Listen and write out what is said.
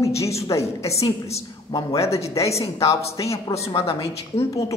Medir isso daí? É simples. Uma moeda de 10 centavos tem aproximadamente 1,4